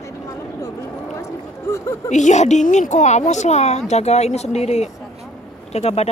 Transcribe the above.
Iya dingin kok, awas lah, jaga ini sendiri, jaga badan.